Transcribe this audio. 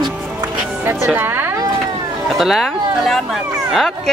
Ito lang. Ito lang? Salamat. Okay.